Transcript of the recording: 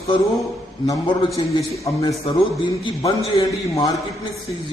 నంబర్లు చేంజ్ చేసి అమ్మేస్తారు. దీనికి బంద్ చేయండి, ఈ మార్కెట్ ని సీజ్.